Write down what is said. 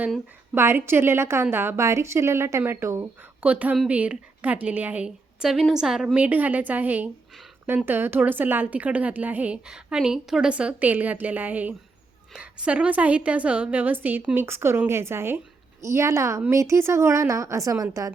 बारीक चिरलेला कांदा, बारीक चिरलेला टमॅटो, कोथिंबीर घातलेली आहे. चवीनुसार मीठ घालायचं आहे. नंतर थोडंसं लाल तिखट घातलं आहे आणि थोडंसं तेल घातलेलं आहे. सर्व साहित्य असं व्यवस्थित मिक्स करून घ्यायचं आहे. याला मेथीचा घोळाना असं म्हणतात.